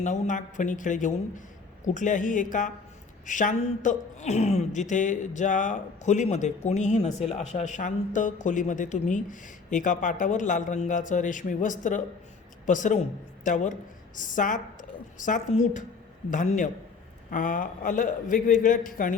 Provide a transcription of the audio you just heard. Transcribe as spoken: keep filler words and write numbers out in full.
नऊ नागफणी खिळे घेऊन कुठल्याही एका शांत, जिथे ज्या खोलीमध्ये कोणीही नसेल अशा शांत खोलीमध्ये तुम्ही एका पाटावर लाल रंगाचं रेशमी वस्त्र पसरवून त्यावर सात सात मूठ धान्य अल वेगवेगळ्या ठिकाणी.